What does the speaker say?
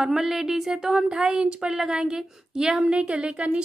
Normal ladies है तो हम 2.5 इंच पर लगाएंगे। ये हमने गले का